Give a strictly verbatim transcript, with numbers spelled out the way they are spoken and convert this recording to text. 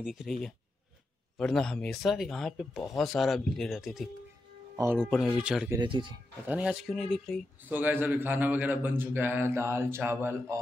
दिख रही है, वरना हमेशा यहाँ पे बहुत सारा बिल्ली रहती थी और ऊपर में भी चढ़ के रहती थी, पता नहीं आज क्यों नहीं दिख रही। सो गाइस अभी खाना वगैरह बन चुका है, दाल चावल।